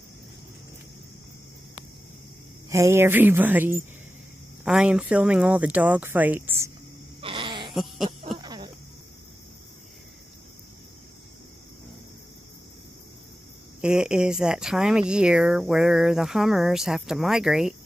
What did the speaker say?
Hey everybody, I am filming all the dog fights. It is that time of year where the hummers have to migrate.